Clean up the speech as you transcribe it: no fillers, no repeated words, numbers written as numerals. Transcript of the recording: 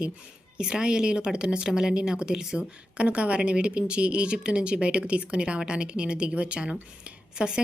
ఇశ్రాయేలీయులు పడుతున్న శ్రమలన్నీ నాకు తెలుసు. కనుక వారిని విడిపించి ఈజిప్టు నుంచి బయటకు తీసుకొని రావటానికి నేను దిగివచ్చాను. సస్య.